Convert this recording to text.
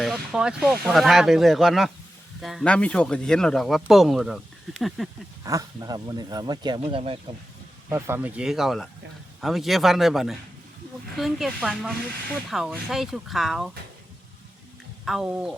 ก็ขอโชค เขาก็ทายไปเรื่อยก่อนเนาะ จ้ะ น้ามีโชคก็จะเห็นเราดอกว่าโป้งเราดอก อ่ะนะครับวันนี้ครับมาแกะมือกันไปกับฟัดฟันเมื่อกี้เก่าล่ะเอาเมื่อกี้ฟันได้บัดเนี่ย เมื่อคืนเก็บฝันว่ามีผู้เฒ่าใส่ชุดขาว เอา